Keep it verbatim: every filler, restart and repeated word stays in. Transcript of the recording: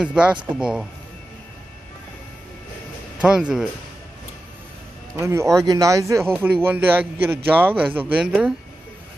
Basketball. Tons of it. Let me organize it. Hopefully one day I can get a job as a vendor.